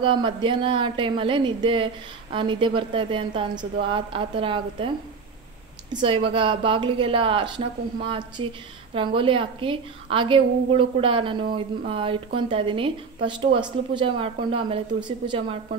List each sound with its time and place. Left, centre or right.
0.0 s a woman's voice: centre